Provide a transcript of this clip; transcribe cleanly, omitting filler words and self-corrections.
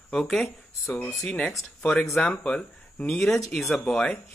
Okay, so see next. For example, Neeraj is a boy.